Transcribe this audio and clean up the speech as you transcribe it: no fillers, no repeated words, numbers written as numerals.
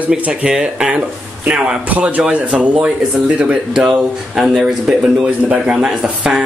Micotec here, and now I apologise if the light is a little bit dull and there is a bit of a noise in the background. That is the fan.